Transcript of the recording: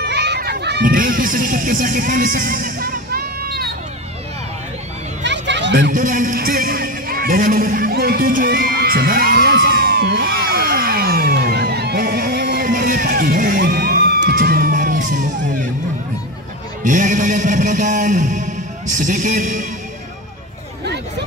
Merintih sedikit kesakitan di benturan kecil dengan nomor 7 Saudara Ariansa. Wow. Oh, mari Pak. Iya, kecil mari selokole. Iya, kita lihat para penonton sedikit.